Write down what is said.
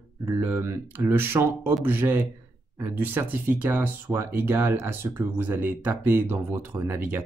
Le champ objet du certificat soit égal à ce que vous allez taper dans votre navigateur.